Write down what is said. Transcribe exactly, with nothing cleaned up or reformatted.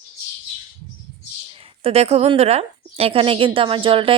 তো দেখো বন্ধুরা, এখানে কিন্তু আমার জলটা।